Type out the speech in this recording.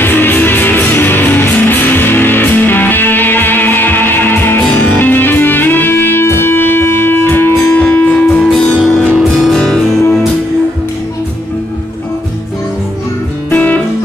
(no speech)